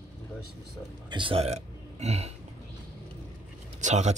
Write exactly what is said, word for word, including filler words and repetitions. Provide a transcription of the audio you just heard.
应该是会使。会使啊，嗯，炒较。